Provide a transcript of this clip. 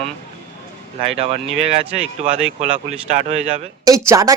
Light আবার নিভে গেছে, একটু বাদেই খোলাখুলি স্টার্ট হয়ে যাবে। এই চাটা।